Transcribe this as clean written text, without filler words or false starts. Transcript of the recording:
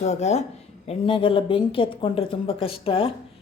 ಇವಾಗ ಎಣ್ಣೆಗೆಲ್ಲ ಬೆಂಕಿ ಹತ್ಕೊಂಡ್ರೆ ತುಂಬ ಕಷ್ಟ.